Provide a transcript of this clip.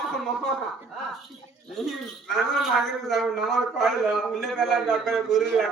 నీ పెళ్ళాం నాకెందుకు స్వామి నమ్మరు కోడలు ఉండే పిల్లలు గురువు.